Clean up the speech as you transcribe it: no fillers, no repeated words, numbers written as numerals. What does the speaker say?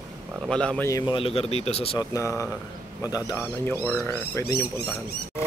Para malaman niyo yung mga lugar dito sa South na madadaanan nyo or pwede nyo puntahan.